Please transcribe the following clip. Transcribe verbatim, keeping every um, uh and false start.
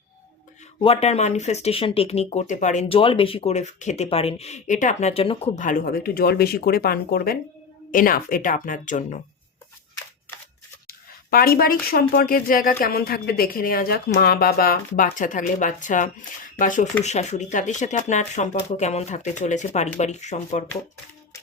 Water manifestation technique করতে পারেন, জল বেশি করে খেতে পারেন, এটা আপনার জন্য খুব ভালো হবে। একটু জল বেশি করে পান করবেন, এনাফ এটা আপনার জন্য। পারিবারিক সম্পর্কের জায়গা কেমন থাকবে দেখে নেওয়া যাক। মা বাবা, বাচ্চা থাকলে বাচ্চা বা শ্বশুর শাশুড়ি, তাদের সাথে আপনার সম্পর্ক কেমন থাকতে চলেছে, পারিবারিক সম্পর্ক।